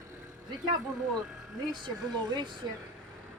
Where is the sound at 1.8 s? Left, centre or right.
Right.